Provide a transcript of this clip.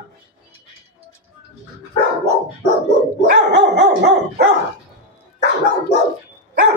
(no speech)